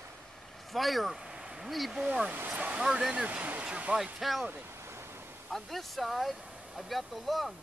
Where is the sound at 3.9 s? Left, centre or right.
Centre.